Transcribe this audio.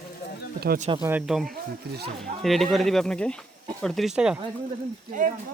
এটা হচ্ছে আপনার একদম রেডি করে দিবে আপনাকে। ওটা 30 টাকা।